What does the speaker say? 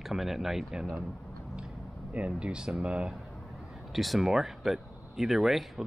Come in at night and do some more. But either way, we'll